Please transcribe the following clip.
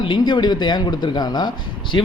லிங்க வடிவத்தை ஏன் கொடுத்துருக்காங்கன்னா,